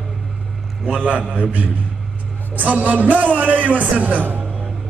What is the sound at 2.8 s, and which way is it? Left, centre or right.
Speech, right.